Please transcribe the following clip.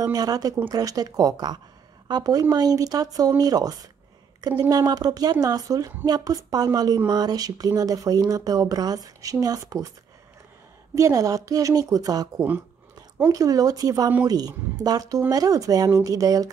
Îmi arate cum crește coca. Apoi m-a invitat să o miros. Când mi-am apropiat nasul, mi-a pus palma lui mare și plină de făină pe obraz și mi-a spus: Vienela, tu ești micuță acum. Unchiul Loții va muri, dar tu mereu îți vei aminti de el.